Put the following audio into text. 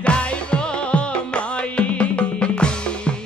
जाइबो।